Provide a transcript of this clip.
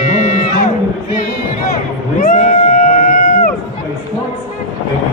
Learning is home to the children, recess, encouraging students to play sports.